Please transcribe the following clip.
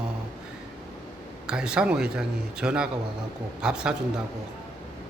갈사노 회장이 전화가 와갖고 밥 사준다고.